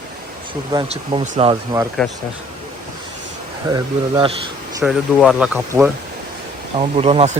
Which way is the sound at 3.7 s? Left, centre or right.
Centre.